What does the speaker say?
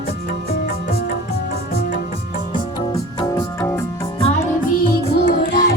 আরবি ঘোড়ার।